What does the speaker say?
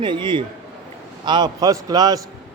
ને એ આ first class.